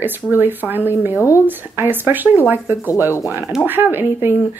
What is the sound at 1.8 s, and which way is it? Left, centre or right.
Speech, right.